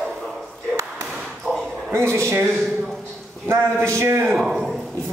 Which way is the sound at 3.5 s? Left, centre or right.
Right.